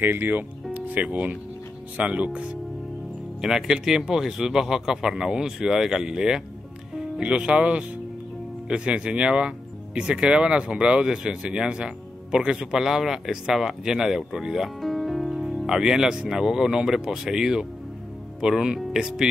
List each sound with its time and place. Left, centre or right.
0.0 s speech: right
3.3 s speech: centre